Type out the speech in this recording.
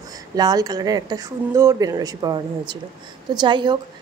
লাল কালারের একটা সুন্দর বেনারসি পরানো হয়েছিল। তো যাই হোক।